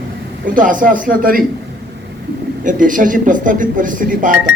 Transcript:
परंतु असं असलं तरी या देशाची प्रस्थापित परिस्थिती पाहता.